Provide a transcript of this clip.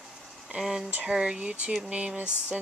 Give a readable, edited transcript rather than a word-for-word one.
And her YouTube name is